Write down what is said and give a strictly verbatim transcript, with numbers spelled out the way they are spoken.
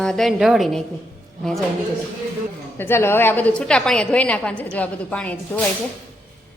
દઈને ઢળી નાખ્યું મેં. જો નીચે. તો ચાલો, હવે આ બધું છૂટા પાણીએ ધોઈ નાખવાનું છે. જો આ બધું પાણી ધોવાય છે.